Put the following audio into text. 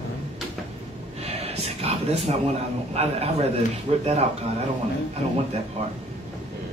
I said, God, but that's not one I don't, I'd rather rip that out, God. I don't want it. I don't want that part.